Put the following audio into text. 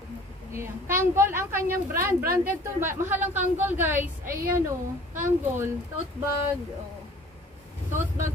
Ayan. Kangol ang kanyang brand. Branded to. Mahal ang Kangol, guys. Ayan oh. Kangol. Tote bag. Oh. Tote bag.